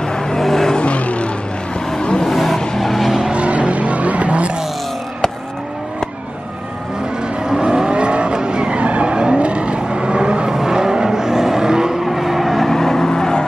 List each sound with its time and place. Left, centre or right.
0.0 s vehicle: left
0.4 s vehicle: centre
0.7 s vehicle: left
2.0 s vehicle: left
2.2 s vehicle: centre
3.3 s vehicle: right
7.6 s vehicle: right
7.9 s vehicle: right
8.8 s vehicle: right
9.1 s vehicle: right
10.5 s vehicle: right
12.0 s vehicle: centre
12.6 s vehicle: centre